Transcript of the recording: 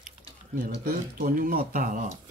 Niam lawv twb tua nyuj noj tag los.